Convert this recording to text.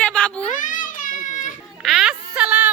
বাবু, আসসালাম।